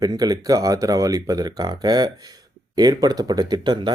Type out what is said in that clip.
பெண்களுக்கு ஆதரவளிப்பதற்காக ஏற்படுத்தப்பட்ட திட்டம் தான்.